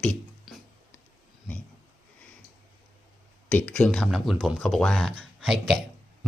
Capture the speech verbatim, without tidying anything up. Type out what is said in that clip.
ติด นี่ ติดเครื่องทำน้ำอุ่นผมเขาบอกว่าให้แกะ